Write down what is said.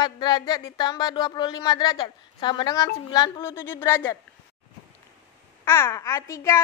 Derajat ditambah 25 derajat sama dengan 97 derajat. A, A3.